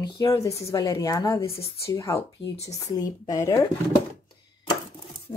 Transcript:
Here, this is Valeriana. This is to help you to sleep better.